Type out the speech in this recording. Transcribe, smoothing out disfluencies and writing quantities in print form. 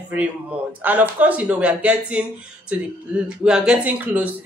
Every month. And of course, you know, we are getting close to